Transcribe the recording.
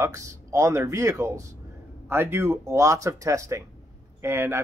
On their vehicles, I do lots of testing, and I